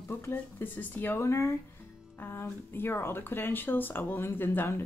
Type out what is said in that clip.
Booklet. This is the owner. Here are all the credentials. I will link them down